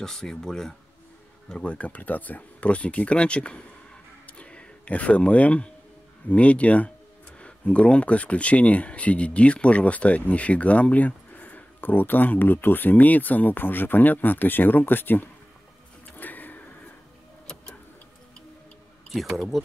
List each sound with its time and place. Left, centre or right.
0.0 s speech: centre
1.5 s speech: centre
16.2 s a sound: left
19.0 s speech: centre